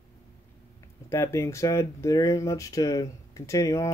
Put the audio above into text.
With that being said, there ain't much to continue on.